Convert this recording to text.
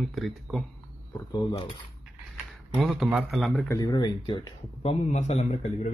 Trittico por todos lados. Vamos a tomar alambre calibre 28. Ocupamos más alambre calibre.